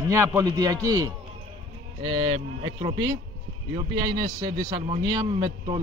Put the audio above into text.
Μια πολιτειακή εκτροπή η οποία είναι σε δυσαρμονία με το